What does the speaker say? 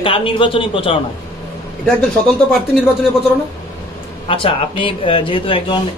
কার নির্বাচনী প্রচারণা? এটা একজন স্বতন্ত্র প্রার্থী নির্বাচনী প্রচারণা। আচ্ছা, আপনি যেহেতু একজন